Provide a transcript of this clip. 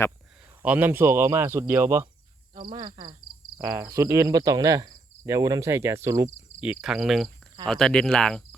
ครับออมน้ำโศกเอามาสุดเดียวบ่ เอามาค่ะ สุดอื่นบ่ต้องเด้อเดี๋ยวอูน้ำชัยจะสรุปอีกครั้งหนึ่ง ค่ะ เอาแต่เด่นลาง